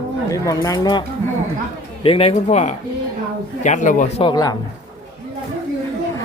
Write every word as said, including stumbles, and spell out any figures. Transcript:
ไม่มองนั่งเนาะ เพียงไหนคุณพ่อ จัดระบบซอกล่าม